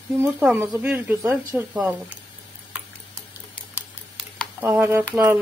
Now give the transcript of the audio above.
Yumurtamızı bir güzel çırpalım. Baharatlarla.